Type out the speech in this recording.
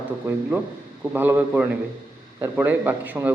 পার্থক্য, এগুলো খুব ভালোভাবে পড়ে নেবে। তারপরে বাকি সংজ্ঞা।